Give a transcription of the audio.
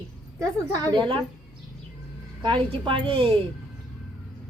कसं झालं? बेला काळीची पागे.